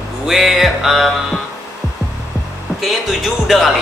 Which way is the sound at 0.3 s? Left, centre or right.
Centre.